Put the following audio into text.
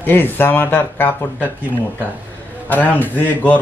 এই জামাটার কাপড়টা কি মোটা, আর এখন যে গরম।